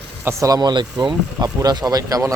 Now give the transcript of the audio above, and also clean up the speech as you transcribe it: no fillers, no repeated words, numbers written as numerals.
আসসালামু আলাইকুম আপুরা, সবাই কেমন?